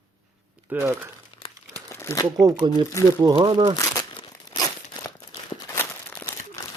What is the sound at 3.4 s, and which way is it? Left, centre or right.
Speech, right.